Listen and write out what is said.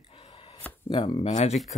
We got Magic.